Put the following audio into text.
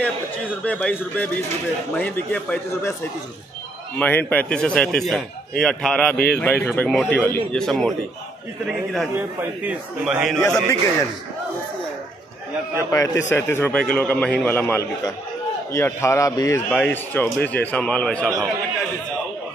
25 रुपये, 22 रुपये, 20 रुपये। महीन बिके 35 रुपये, 37 रुपये। महीन 35 से 37 तक। ये 18, 20, 22 रुपए की मोटी वाली, ये सब मोटी। इस तरीके की 35 महीन ये सब बिक गए। ये 35-37 रुपए किलो का महीन वाला माल बिका। ये 18, 20, 22, 24 जैसा माल वैसा भाव।